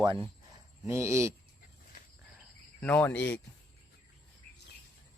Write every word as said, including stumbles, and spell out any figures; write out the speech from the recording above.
วนนี่อีก โน่นอีก